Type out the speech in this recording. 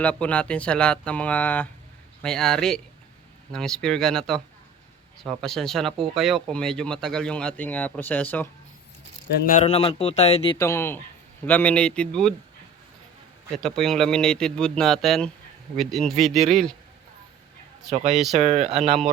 Po natin sa lahat ng mga may-ari ng spear gun na to. So pasensya na po kayo kung medyo matagal yung ating proseso. Then meron naman po tayo ditong laminated wood. Ito po yung laminated wood natin with NVD reel. So kay Sir Anamor.